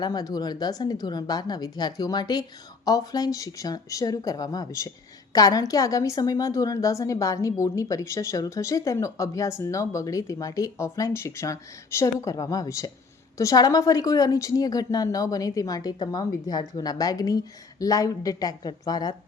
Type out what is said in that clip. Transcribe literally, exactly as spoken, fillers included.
શાળામાં ધોરણ દસ અને ધોરણ બારના વિદ્યાર્થીઓ માટે ઓફલાઈન શિક્ષણ શરૂ કરવામાં આવ્યું છે, કારણ કે આગામી સમયમાં ધોરણ દસ અને બારની બોર્ડની પરીક્ષા શરૂ થશે, તેમનો અભ્યાસ ન બગડે તે માટે ઓફલાઈન શિક્ષણ શરૂ કરવામાં આવ્યું છે. તો શાળામાં ફરી કોઈ અનિચ્છનીય ઘટના ન બને તે માટે તમામ વિદ્યાર્થીઓના બેગની લાઈવ ડિટેક્ટર દ્વારા.